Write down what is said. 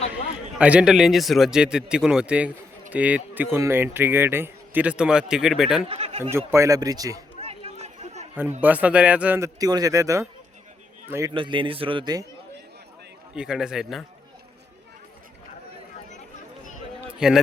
अजंठा लेणीची सुरुवात जे ते तिकून होते, ते तिकून एंट्री गेट आहे, तिथंच तुम्हाला तिकीट भेटन. आणि जो पहिला ब्रिज आहे आणि बसनं जर यायचं तर तिकडूनच येता येतं नाही, इथूनच लेणीची सुरुवात होते इकडल्या साईडनं. ह्या.